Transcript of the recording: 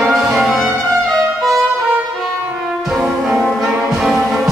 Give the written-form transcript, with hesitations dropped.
(no speech)